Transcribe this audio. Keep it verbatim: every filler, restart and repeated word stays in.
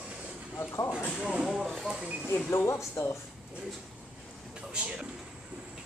A car. It blow up stuff. Oh shit.